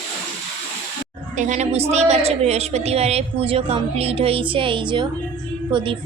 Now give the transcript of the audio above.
এখানে বুঝতেই পারছো বৃহস্পতিবারে পুজো কমপ্লিট হয়েছে। এই যে প্রদীপ।